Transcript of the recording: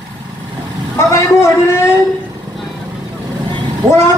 Bapak Ibu hadirin,